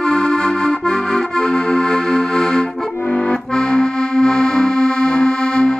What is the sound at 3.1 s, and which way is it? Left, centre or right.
Accordion, left.